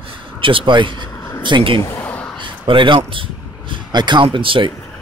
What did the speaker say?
just by thinking, but I don't. I compensate.